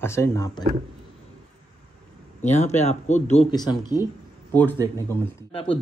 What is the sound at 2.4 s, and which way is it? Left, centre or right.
Speech, left.